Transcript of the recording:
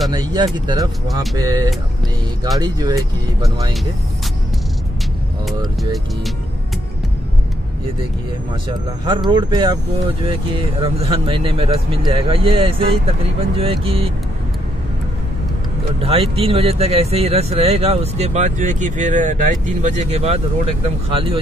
सनैया की तरफ, वहाँ पे अपनी गाड़ी जो है कि बनवाएंगे। और जो है कि ये देखिए माशाल्लाह हर रोड पे आपको जो है कि रमज़ान महीने में रस मिल जाएगा। ये ऐसे ही तकरीबन जो है कि तो 2:30-3 बजे तक ऐसे ही रस रहेगा। उसके बाद जो है कि फिर 2:30-3 बजे के बाद रोड एकदम खाली हो।